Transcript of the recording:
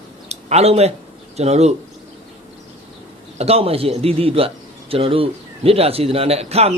အားလုံးပဲကျွန်တော်တို့အကောင့်ပိုင်ရှင်အသီးသီးအတွက်ကျွန်တော်တို့မေတ္တာစေတနာနဲ့အခ